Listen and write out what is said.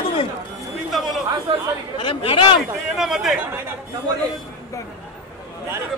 अरे मॅडम. मध्ये.